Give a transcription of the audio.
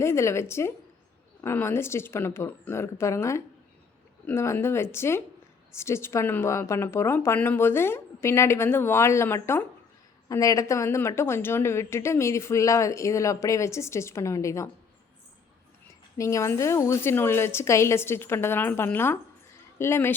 இதில் வச்சு நம்ம வந்து ஸ்டிச் பண்ண போகிறோம். இந்த இருக்குது பாருங்கள், இதை வந்து வச்சு ஸ்டிச் பண்ண போகிறோம். பண்ணும்போது பின்னாடி வந்து வாலில் மட்டும் அந்த இடத்த வந்து மட்டும் கொஞ்சோண்டு விட்டுட்டு மீதி ஃபுல்லாக இதில் அப்படியே வச்சு ஸ்டிச் பண்ண வேண்டியதுதான். நீங்கள் வந்து ஊசி நூலில் வச்சு கையில் ஸ்டிச் பண்ணுறதுனாலும் பண்ணலாம், இல்லை.